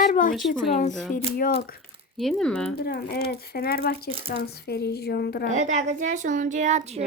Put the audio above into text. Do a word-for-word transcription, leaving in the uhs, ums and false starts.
Fenerbahçe mıydı? Transferi yok. Yeni mi? Jhon Duran, evet, Fenerbahçe transferi Jhon Duran. Evet arkadaşlar, sonuncuyu açıyorum.